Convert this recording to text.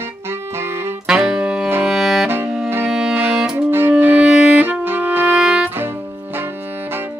(no speech)